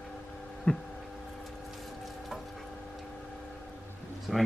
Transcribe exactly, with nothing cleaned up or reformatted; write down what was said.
Som en